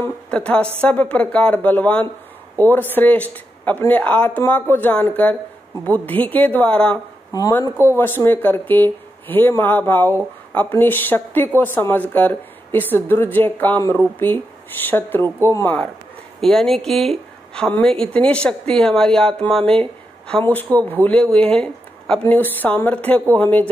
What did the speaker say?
तथा सब प्रकार बलवान और श्रेष्ठ अपने आत्मा को जानकर बुद्धि के द्वारा मन को वश में करके हे महाभाव अपनी शक्ति को समझकर इस दुर्जय काम रूपी शत्रु को मार। यानी कि हमें इतनी शक्ति है हमारी आत्मा में, हम उसको भूले हुए हैं, अपनी उस सामर्थ्य को हमें।